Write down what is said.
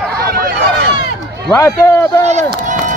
Right there, baby.